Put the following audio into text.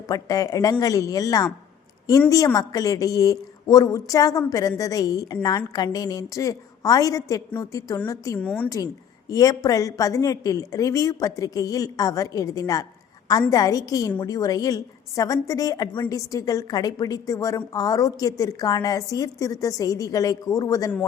பட்ட இடங்களில் எல்லாம் இந்திய மக்களிடையே ஒரு உற்சாகம் பிறந்ததை நான் கண்டேன் என்று 1893இன் ஏப்ரல் 18இல் ரிவ்யூ பத்திரிகையில் அவர் எழுதினார். அந்த அறிக்கையின் முடிவுரையில் செவன்த் டே அட்வென்டிஸ்டுகள் கடைபிடித்து வரும் ஆரோக்கியத்திற்கான சீர்திருத்த செய்திகளை கூறுவதன்.